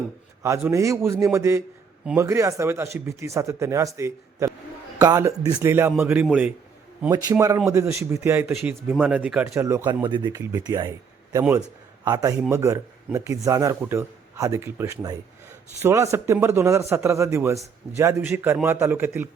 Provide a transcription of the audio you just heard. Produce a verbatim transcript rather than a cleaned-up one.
अजूनही उजनीमध्ये मगरी असावेत अशी भीती सातत्याने असते. त्या काल दिसलेल्या मगरीमुळे मच्छीमारांमध्ये जशी भीती आहे, तशीच भीमा नदीकाठच्या लोकांमध्ये देखील भीती आहे. त्यामुळेच आता ही मगर नक्की जाणार कुठं हा देखील प्रश्न आहे. सोळा सप्टेंबर दोन हजार सतराचा दिवस, ज्या दिवशी करमाळा तालुक्यातील.